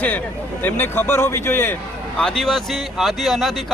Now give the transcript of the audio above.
છે, એમને ખબર હોવી જોઈએ, આદિવાસી આદિ અનાદિ.